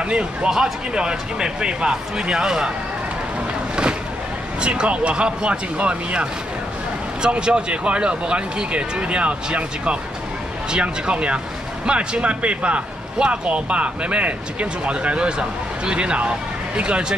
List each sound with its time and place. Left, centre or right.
0.0 s speech: right
4.6 s speech: right